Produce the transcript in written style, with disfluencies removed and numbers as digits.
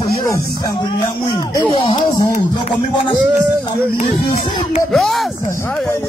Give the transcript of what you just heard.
Mindyangwini ya n'wina. In your household. Loko mi vona swi nga se hlamuriwa. If you see it not answered,